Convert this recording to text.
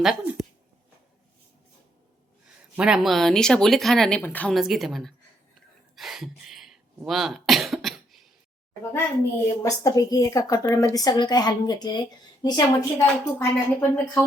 दाखव ना. म्हणा, निशा बोली खाणार नाही पण खाऊनच घेते म्हणा. वा. बघा, मी मस्तपैकी एका कटोऱ्यामध्ये सगळं काही हलवून घेतलेलं आहे. निशा म्हटली का तू खाणार नाही, पण मी खाऊन.